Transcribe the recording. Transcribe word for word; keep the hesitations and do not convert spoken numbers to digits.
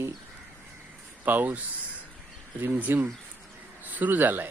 पाऊस रिमझिम सुरू झाला आहे.